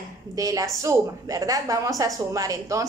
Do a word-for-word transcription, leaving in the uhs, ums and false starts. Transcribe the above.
De la suma, ¿verdad? Vamos a sumar entonces.